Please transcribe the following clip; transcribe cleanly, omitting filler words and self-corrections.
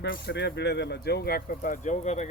ಸರಿಯಾಗಿ ಬೀಳೋದಿಲ್ಲ, ಜೌಗ್ ಆಗ್ತತ. ಜೌಗಾದಾಗ.